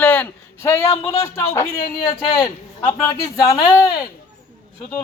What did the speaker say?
সেই অ্যাম্বুলেন্সটাও ফিরিয়ে নিয়েছেন। আপনারা কি জানেন? শুধু।